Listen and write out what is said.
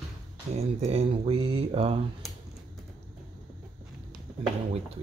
And then we twist.